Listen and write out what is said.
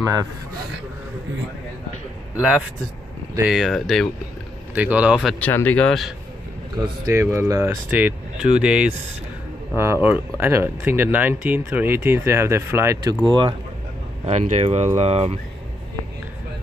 Have left. They got off at Chandigarh because they will stay 2 days, or I don't think the 19th or 18th they have their flight to Goa, and they will.